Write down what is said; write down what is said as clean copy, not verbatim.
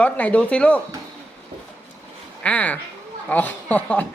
รถไหนดูสิลูก อ๋อ